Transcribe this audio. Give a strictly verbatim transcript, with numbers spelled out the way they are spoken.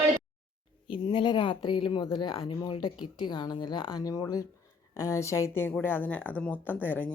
ഇന്നലെ രാത്രിയിൽ മുതൽ അനുമോളുടെ കിറ്റ് കാണുന്നില്ല. അനുമോൾ ശൈത്യയും കൂടെ അതിനെ അത് മൊത്തം തിരഞ്ഞു.